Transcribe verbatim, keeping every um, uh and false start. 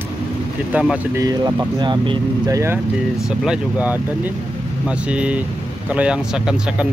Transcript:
Kita masih di lapaknya Amin Jaya, di sebelah juga ada nih, masih kalau yang second-second.